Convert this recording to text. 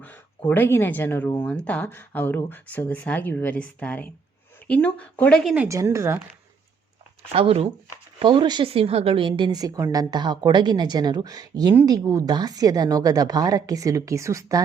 ಕೊಡಗಿನ ಜನರು ಅಂತ ಅವರು ಸೊಗಸಾಗಿ ವಿವರಿಸ್ತಾರೆ. ಇನ್ನು ಕೊಡಗಿನ ಜನರ ಅವರು ಪೌರುಷ ಸಿಂಹಗಳು ಎಂದೆನಿಸಿಕೊಂಡಂತಹ ಕೊಡಗಿನ ಜನರು ಎಂದಿಗೂ ದಾಸ್ಯದ ನೊಗದ ಭಾರಕ್ಕೆ ಸಿಲುಕಿ.